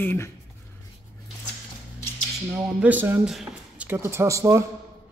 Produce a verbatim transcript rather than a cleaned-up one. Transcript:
So now on this end, let's get the Tesla.